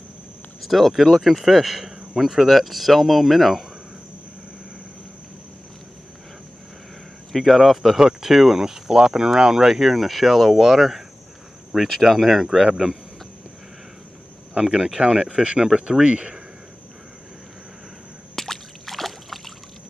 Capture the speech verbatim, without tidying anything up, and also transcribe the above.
Still, good looking fish. Went for that Salmo minnow. He got off the hook too and was flopping around right here in the shallow water. Reached down there and grabbed him. I'm gonna count it, fish number three.